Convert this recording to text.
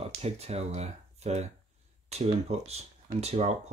Got a pigtail there for two inputs and two outputs.